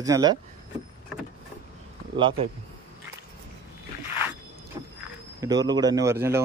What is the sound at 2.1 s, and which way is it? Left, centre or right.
Speech, centre.